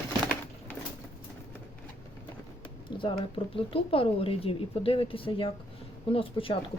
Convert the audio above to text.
Зараз я проплету пару рядів і подивитися, як воно спочатку.